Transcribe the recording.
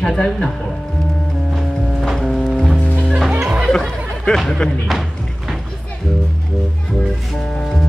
Vychádzajú na pole. Hrbený.